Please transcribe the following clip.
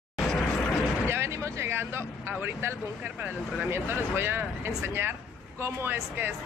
Ya venimos llegando ahorita al búnker para el entrenamiento. Les voy a enseñar cómo es que es.